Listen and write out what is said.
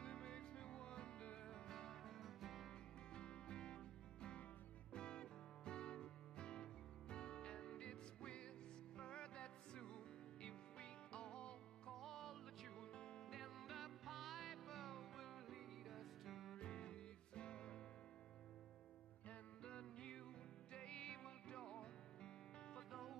Makes me wonder. And it's whispered that soon, if we all call the tune, then the piper will lead us to reason. And a new day will dawn for those.